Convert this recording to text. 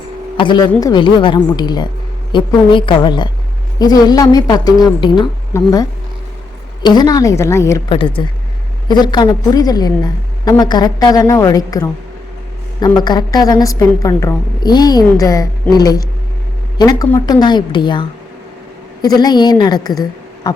அதிலிருந்து வெளியே வர முடியல, எப்பவுமே கவலை. இது எல்லாமே பார்த்தீங்க அப்படின்னா நம்ம எதனால் இதெல்லாம் ஏற்படுது, இதற்கான புரிதல் என்ன? நம்ம கரெக்டாக தானே உழைக்கிறோம், நம்ம கரெக்டாக தானே ஸ்பெண்ட் பண்ணுறோம், ஏன் இந்த நிலை, எனக்கு மட்டும்தான் இப்படியா, இதெல்லாம் ஏன் நடக்குது?